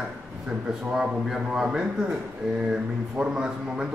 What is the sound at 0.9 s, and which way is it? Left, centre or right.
A man's voice, centre.